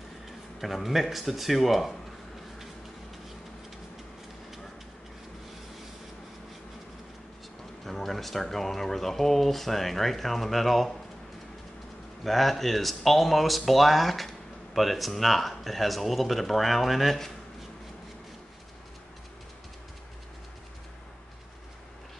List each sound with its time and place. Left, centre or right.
0.6 s speech: centre
7.8 s speech: centre
12.2 s speech: centre